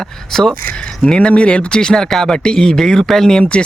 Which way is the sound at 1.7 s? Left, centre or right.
Centre.